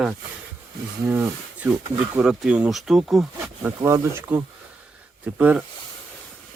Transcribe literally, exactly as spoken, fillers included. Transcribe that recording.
Так, зняв цю декоративну штуку, накладочку. Тепер.